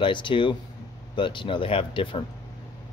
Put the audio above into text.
Too, but you know, they have different